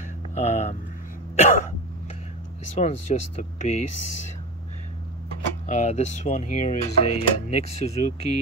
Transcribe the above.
This one's just a base. This one here is a Nick Suzuki.